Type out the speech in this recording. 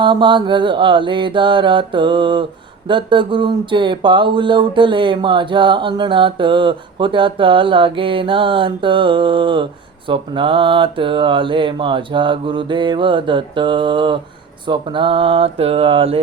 माग आले दारात. दत्तगुरूंचे पाऊल उठले माझ्या अंगणात, होत्याचा लागेना अंत. स्वप्नात आले माझ्या गुरुदेव दत्त, स्वप्नात आले.